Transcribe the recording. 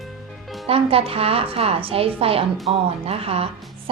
ตั้งกระทะค่ะ ใช้ไฟอ่อนๆนะคะ